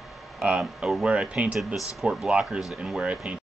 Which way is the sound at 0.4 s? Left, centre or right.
Centre.